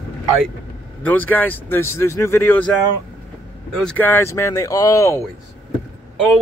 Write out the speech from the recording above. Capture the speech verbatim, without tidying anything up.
I, those guys, there's, there's new videos out. Those guys, man, they always, always.